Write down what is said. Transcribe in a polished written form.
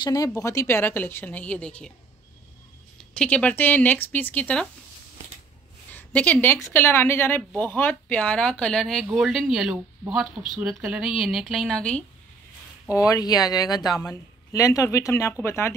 है, बहुत ही प्यारा कलेक्शन है ये देखिए। ठीक है, बढ़ते हैं नेक्स्ट पीस की तरफ। देखिए नेक्स्ट कलर आने जा रहा है, बहुत प्यारा कलर है, गोल्डन येलो, बहुत खूबसूरत कलर है। ये नेक लाइन आ गई और ये आ जाएगा दामन। लेंथ और विड्थ हमने आपको बता दी।